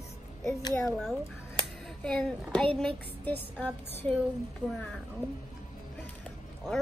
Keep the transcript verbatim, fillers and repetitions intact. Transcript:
Is yellow, and I mixed this up to brown.